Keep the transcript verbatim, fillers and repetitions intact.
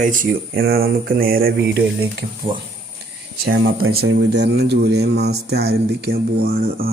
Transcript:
ചെയ്യൂ. എന്നാൽ നമുക്ക് നേരെ വീഡിയോയിലേക്ക് പോവാം. ക്ഷേമ പെൻഷൻ വിതരണം ജൂലൈ മാസത്തെ ആരംഭിക്കാൻ പോവാണ്.